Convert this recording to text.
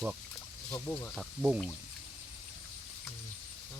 พวก ผักบุ้งอ่ะ ผักบุ้ง